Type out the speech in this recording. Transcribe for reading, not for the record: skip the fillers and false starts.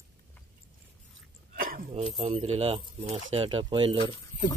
Alhamdulillah masih ada poin lur.